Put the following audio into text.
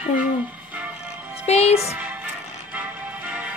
Space.